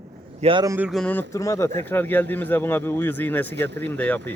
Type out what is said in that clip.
Yarın bir gün unutturma da tekrar geldiğimizde buna bir uyuz iğnesi getireyim de yapayım.